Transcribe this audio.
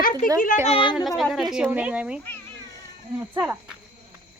त्यामुळे ह्यांना काही घरात येऊन नाही मी. चला.